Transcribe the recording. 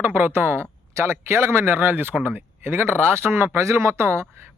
ప్రభుత్వం చాలా కీలకమైన నిర్ణయాలు తీసుకుంటుంది. ఎందుకంటే రాష్ట్రంలో ఉన్న ప్రజలు మొత్తం